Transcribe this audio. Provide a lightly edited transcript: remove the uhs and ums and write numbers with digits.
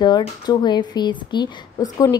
Dirt जो है face की उसको।